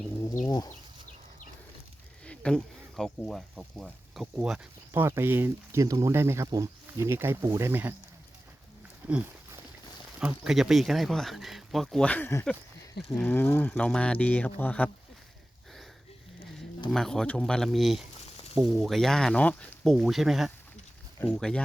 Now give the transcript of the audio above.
โห กัง เขากลัวเขากลัว เขากลัว พ่อไปยืนตรงนู้นได้ไหมครับผม ยืนใกล้ๆปู่ได้ไหมฮะ เอาขยับไปอีกก็ได้พ่อ พ่อกลัว เรามาดีครับพ่อครับ มาขอชมบารมีปู่กับย่าเนาะปู่ใช่ไหมครับ ปู่กับย่า